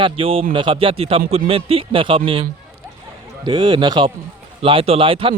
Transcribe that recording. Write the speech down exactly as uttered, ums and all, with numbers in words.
าติโยมนะครับญาติธรรมคุณแม่ติ๊กนะครับนี่ เด้อนะครับ หลายต่อหลายท่าน